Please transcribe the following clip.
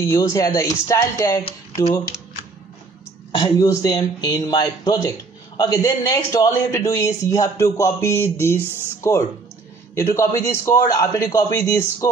Use here the style tag to use them in my project. Okay, then next all you have to do is you have to copy this code. You have to copy this code. After you copy this